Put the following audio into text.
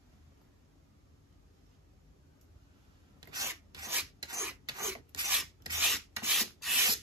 (no speech)